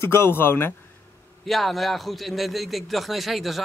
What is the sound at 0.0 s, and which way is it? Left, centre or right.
Speech, left.